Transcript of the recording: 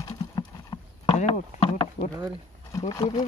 ଆରେ ଉଠ, ଉଠ, ଉଠ। ଉଠ, ଉଠ, ଉଠ।